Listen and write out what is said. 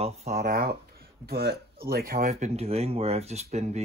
Well thought out, but like how I've been doing, where I've just been